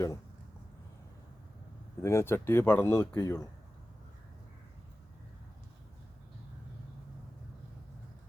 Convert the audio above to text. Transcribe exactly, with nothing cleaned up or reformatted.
ഇതിങ്ങനെ ചട്ടിയിൽ പടർന്ന് നിൽക്കുകയുള്ളൂ.